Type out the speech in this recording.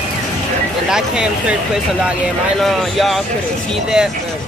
And I came third place on that game. I know y'all couldn't see that, but.